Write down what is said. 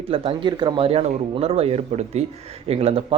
வீட்டில் தங்கியிருக்கிற மாதிரியான ஒரு உணர்வை ஏற்படுத்தி எங்களை அந்த